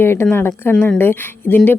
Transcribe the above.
ആയിട്ട് നടക്കുന്നുണ്ട്. ഇതിന്റെ.